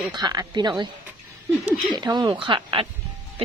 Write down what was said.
ขาดพี่น้องเอ้ย เฮ็ดท้องหมูขาด ไป